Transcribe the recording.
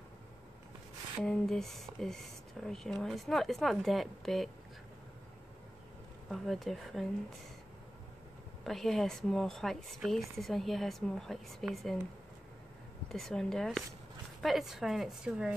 And then this is the original one. It's not that big of a difference. But here has more white space. This one here has more white space than this one does. But it's fine, it's still very